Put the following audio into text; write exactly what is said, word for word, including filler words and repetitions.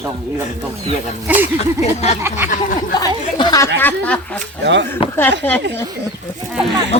ต้องเรื่องต้องเคลียร์กัน เดี๋ยว